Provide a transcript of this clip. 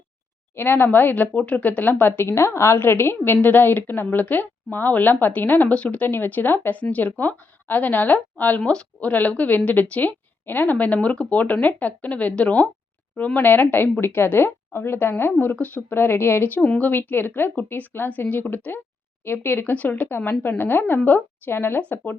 ஏன்னா நம்ம இதில் போட்டிருக்கிறதெல்லாம் பார்த்திங்கன்னா ஆல்ரெடி வெந்து தான் இருக்குது. நம்மளுக்கு மாவெல்லாம் பார்த்திங்கன்னா நம்ம சுடு தண்ணி வச்சு தான் பிசைஞ்சிருக்கோம். அதனால் ஆல்மோஸ்ட் ஓரளவுக்கு வெந்துடுச்சு. ஏன்னா நம்ம இந்த முறுக்கு போட்டோன்னே டக்குன்னு வெந்துடும், ரொம்ப நேரம் டைம் பிடிக்காது. அவ்வளோதாங்க, முறுக்கு சூப்பராக ரெடி ஆகிடுச்சு. உங்கள் வீட்டில் இருக்கிற குட்டீஸ்க்கெலாம் செஞ்சு கொடுத்து எப்படி இருக்குன்னு சொல்லிட்டு கமெண்ட் பண்ணுங்கள். நம்ம சேனலை சப்போர்ட்.